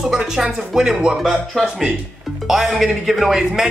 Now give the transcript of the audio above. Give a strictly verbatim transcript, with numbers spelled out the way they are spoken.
Also got a chance of winning one, but trust me, I am gonna be giving away as many